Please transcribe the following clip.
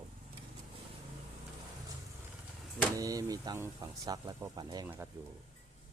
วันนี้มีตั้งฝั่งซักและก็ปั่นแห้งนะครับอยู่